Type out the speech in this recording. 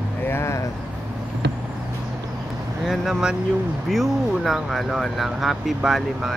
Ayan. Ayan naman yung view ng Happy Valley, mga